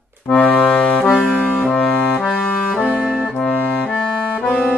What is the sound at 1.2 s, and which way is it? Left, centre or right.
Music, centre.